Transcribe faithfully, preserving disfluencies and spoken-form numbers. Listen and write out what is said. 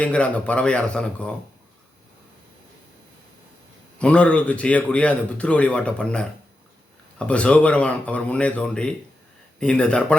அந்த பறவை அரசனுக்கும் முன்னோர்களுக்கு செய்யக்கூடிய அந்த பித்ரு வழிபாட்டை பண்ணார். அப்போ சிவபெருமான் அவர் முன்னே தோன்றி, நீ இந்த தர்ப்பண.